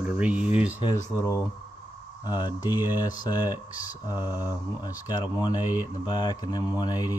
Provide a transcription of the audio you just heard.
To reuse his little DSX. It's got a 180 in the back and then 180.